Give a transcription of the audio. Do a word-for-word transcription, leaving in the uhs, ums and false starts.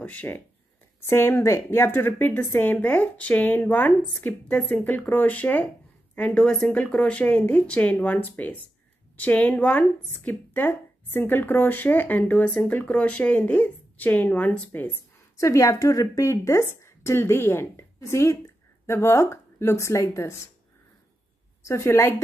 Crochet. Same way, we have to repeat the same way. Chain one, skip the single crochet and do a single crochet in the chain one space. Chain one, skip the single crochet and do a single crochet in the chain one space. So we have to repeat this till the end. See, the work looks like this. So if you like